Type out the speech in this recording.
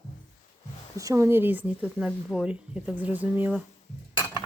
Причому вони різні тут на дворі, я так зрозуміла.